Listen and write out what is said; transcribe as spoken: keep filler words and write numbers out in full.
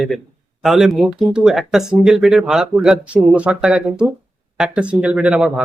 নেবেন। তাহলে মোট কিন্তু একটা সিঙ্গেল বেডের ভাড়া পড়বে দুশো উনষাট টাকা, কিন্তু একটা সিঙ্গেল বেডের আমার ভাড়া।